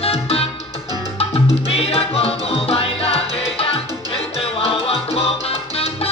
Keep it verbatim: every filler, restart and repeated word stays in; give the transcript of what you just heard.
Mira cómo baila ella este guaguancó.